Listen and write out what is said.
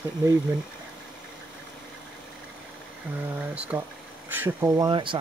Movement. It's got triple lights.